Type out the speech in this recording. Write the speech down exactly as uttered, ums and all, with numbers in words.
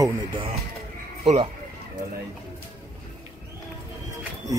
Holding it down. Hola. Hola.